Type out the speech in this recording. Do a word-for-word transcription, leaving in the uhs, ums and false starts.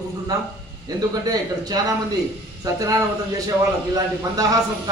కోరుకుంటున్నాం. ఎందుకంటే ఇక్కడ చాలా మంది సత్యనారాయణ వ్రతం చేసే వాళ్ళకి ఇలాంటి మందహాసం.